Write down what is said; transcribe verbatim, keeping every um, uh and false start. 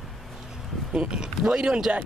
What are you doing, Jack?